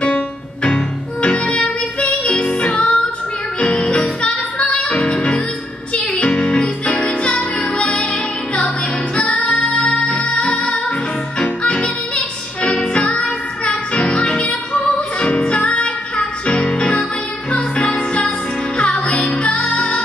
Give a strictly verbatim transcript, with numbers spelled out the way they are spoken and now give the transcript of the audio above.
When everything is so dreary, who's got a smile and who's cheery? Who's there whichever way the wind blows? I get an itch and I scratch it. I get a cold and I catch it. Well, when you're close, that's just how it goes.